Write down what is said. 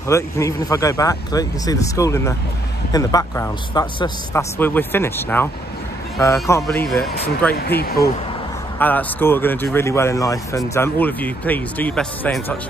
Look, you can, even if I go back, look, you can see the school in the background. That's where we're finished now. I can't believe it. Some great people at that school are going to do really well in life, and all of you, please do your best to stay in touch.